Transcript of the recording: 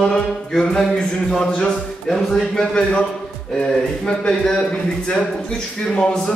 Görünen yüzünü tanıtacağız. Yanımızda Hikmet Bey var. Hikmet Bey ile birlikte bu üç firmamızın